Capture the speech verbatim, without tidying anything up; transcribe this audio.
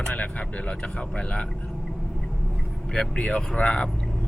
นั่นแหละครับ เดี๋ยวเราจะเข้าไปละ แป๊บเดียวครับ